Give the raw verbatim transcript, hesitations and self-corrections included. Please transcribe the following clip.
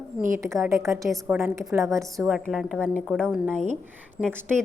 నీట్గా డెకర్ చేసుకోవడానికి ఫ్లవర్స్ అట్లాంటివన్నీ కూడా ఉన్నాయి. నెక్స్ట్.